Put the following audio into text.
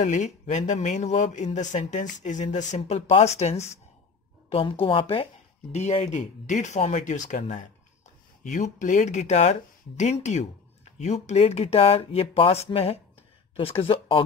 When the main verb in the sentence is in the simple past tense, तो हमको वहां पे DID, did format use करना है। You played guitar, didn't you? You played guitar ये past में है, तो उसके जो